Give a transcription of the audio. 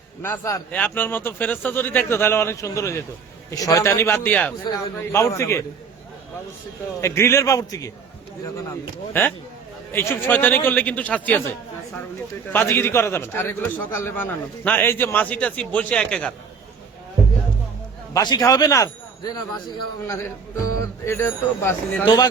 না স্যার। আপনার মতো ফেরেস্তা যদি দেখতো তাহলে অনেক সুন্দর হয়ে যেত। এই শয়তানি বাদ দিয়া বাবুর থেকে, গ্রিলের বাবুর থেকে, হ্যাঁ, এইসব শয়তানি করলে কিন্তু শাস্তি আছে, ফাজিগিরি করা যাবে না। আর এগুলো সকালে বানানো। না, এই যে মাসি টাসি বসে এক একার বাসি খাওয়াবেন আর যে না, বাসি খাওয়াবো না তো, এটা তো বাসি নেই। তোবা।